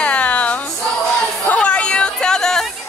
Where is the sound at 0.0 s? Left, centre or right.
Centre.